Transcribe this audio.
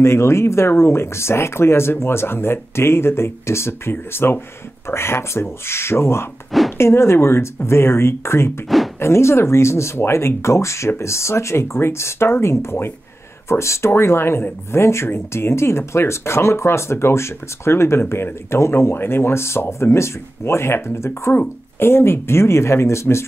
They leave their room exactly as it was on that day that they disappeared, as though perhaps they will show up. In other words, very creepy. And these are the reasons why the ghost ship is such a great starting point for a storyline and adventure in D&D. The players come across the ghost ship. It's clearly been abandoned. They don't know why, and they want to solve the mystery. What happened to the crew? And the beauty of having this mystery